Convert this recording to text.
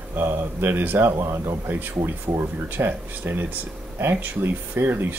that is outlined on page 44 of your text, and it's actually fairly